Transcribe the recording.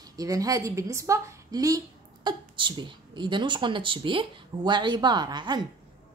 إذا هذه بالنسبة للتشبيه. إذا واش قلنا؟ التشبيه هو عبارة عن.